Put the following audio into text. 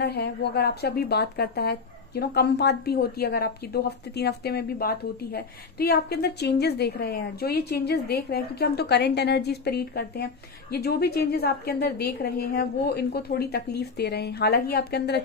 है वो अगर आपसे अभी बात करता है, कम बात भी होती है, अगर आपकी 2 हफ्ते 3 हफ्ते में भी बात होती है, तो ये आपके अंदर चेंजेस देख रहे हैं। जो ये चेंजेस देख रहे हैं, क्योंकि हम तो करंट एनर्जीज पर रीड करते हैं, ये जो भी चेंजेस आपके अंदर देख रहे हैं वो इनको थोड़ी तकलीफ दे रहे हैं। हालांकि आपके अंदर।